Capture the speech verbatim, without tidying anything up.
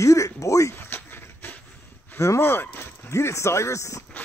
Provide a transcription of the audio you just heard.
Get it, boy. Come on. Get it, Cyrus.